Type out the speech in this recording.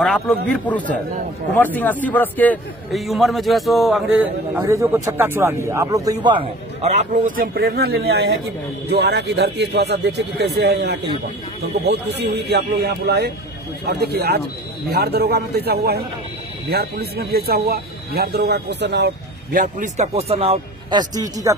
और आप लोग वीर पुरुष हैं। कुंवर सिंह 80 बरस के उम्र में जो है सो अंग्रेजों को छक्का छुड़ा दिया। आप लोग तो युवा हैं और आप लोगों से हम प्रेरणा लेने आए हैं कि जो आरा की धरती है थोड़ा सा देखें कि कैसे है यहाँ के युवा। तो हमको बहुत खुशी हुई कि आप लोग यहाँ बुलाए। और देखिए आज बिहार दरोगा में तो ऐसा हुआ है, बिहार पुलिस में भी ऐसा हुआ। बिहार दरोगा question out, Bihar police का question out, STET का।